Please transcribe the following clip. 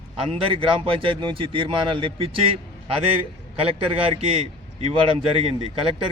అందరి గ్రామ పంచాయతీ నుంచి తీర్మానాలు తెప్పించి అదే కలెక్టర్ గారికి ఇవ్వడం జరిగింది. కలెక్టర్.